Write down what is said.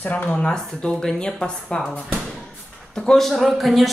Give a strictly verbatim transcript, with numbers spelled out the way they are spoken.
Все равно Настя долго не поспала. Такой жарой, конечно.